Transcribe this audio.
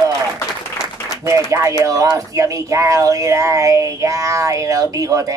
Me cague en l'hòstia, Miquel, mira, en el bigote.